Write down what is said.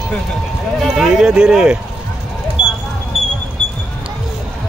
धीरे धीरे।